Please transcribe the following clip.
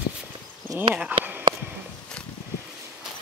Yeah.